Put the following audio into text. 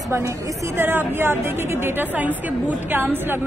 बने। इसी तरह अब ये आप देखिए कि डेटा साइंस के बूट कैंप्स लगना।